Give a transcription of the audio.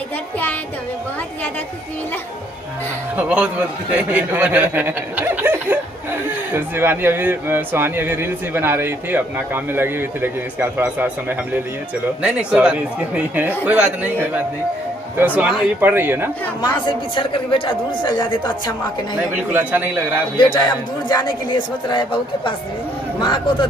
घर पे आए तो हमें बहुत ज्यादा खुशी मिला। बहुत बहुत। तो शिवानी अभी, सुहानी अभी रील्स ही बना रही थी, अपना काम में लगी हुई थी, लेकिन इसका थोड़ा सा समय हम ले लिए। चलो नहीं, कोई बात नहीं, इसके नहीं है, कोई बात नहीं, कोई बात नहीं। तो सुहानी अभी पढ़ रही है ना? माँ से बिछड़ कर बेटा दूर से जाते तो अच्छा माँ के नहीं, बिल्कुल अच्छा नहीं लग रहा है। बेटा अब दूर जाने के लिए सोच रहा है बहू के पास भी, माँ को तो।